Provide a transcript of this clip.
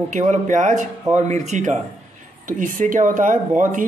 वो केवल प्याज और मिर्ची का। तो इससे क्या होता है, बहुत ही।